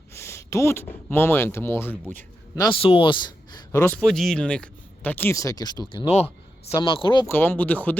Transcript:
Тут моменти можуть бути насос, розподільник, такі всякі штуки. Но сама коробка вам буде ходити.